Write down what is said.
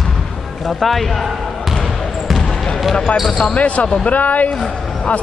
Κρατάει. Τώρα πάει προς τα μέσα το drive.